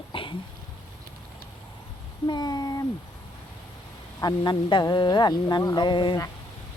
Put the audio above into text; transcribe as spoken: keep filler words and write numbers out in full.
แม่ม อันนั้นเด้ออันนั้นเด้อ